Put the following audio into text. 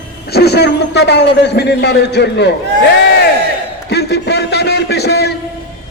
শোষণ মুক্ত বাংলাদেশ বিনির্মাণের জন্য। কিন্তু পরিতাপের বিষয়,